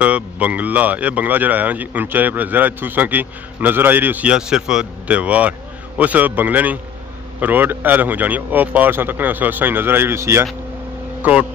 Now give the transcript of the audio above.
بنگلہ۔ اے بنگلہ جیڑا ہے نا جی اونچائی پر، ذرا اتھوں تساں کی نظر آئی رہی ہوسی ہے صرف دیوار۔ اس بنگلے نی روڈ اے ہوں جانی، او پار تساں تکنے ہوسو تساں کی نظر آئی رہی ہوسی ہے کوٹھی۔